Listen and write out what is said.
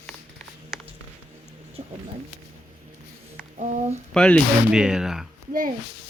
잠깐만. 빨리 준비해라. 왜?